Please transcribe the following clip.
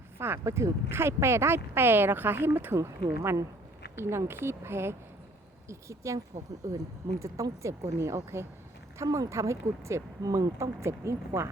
ฝากไปถึงใครแปลได้แปลนะคะ ให้มาถึงหูมัน อีนางขี้แพ้ อีคิดแย่งผัวคนอื่น มึงจะต้องเจ็บกว่านี้โอเค ถ้ามึงทำให้กูเจ็บ มึงต้องเจ็บยิ่งกว่า